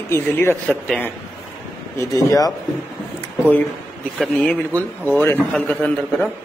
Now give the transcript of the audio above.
Easily रख सकते हैं। ये देखिए आप, कोई दिक्कत नहीं है बिल्कुल। और हल्का सा अंदर करा।